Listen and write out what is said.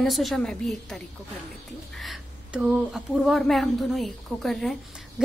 मैंने सोचा मैं भी 1 तारीख को कर लेती हूँ। तो अपूर्वा और मैं हम दोनों 1 को कर रहे हैं।